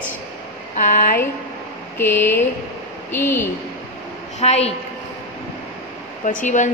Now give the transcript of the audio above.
Hike, hike. પછી.